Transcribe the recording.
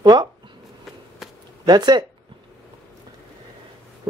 Well, that's it.